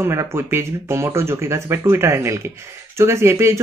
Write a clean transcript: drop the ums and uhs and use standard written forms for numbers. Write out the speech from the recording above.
मेरा पेज भी प्रमोट हो, जो कि गाइस ट्विटर हैंडल के। जो गाइस ये पे।